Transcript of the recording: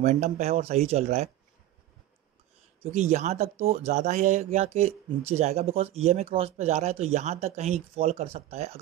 Momentum पे है और सही चल रहा है, क्योंकि यहाँ तक तो ज़्यादा ही आएगा कि नीचे जाएगा, because EMA cross पे जा रहा है तो यहाँ तक कहीं फॉल कर सकता है।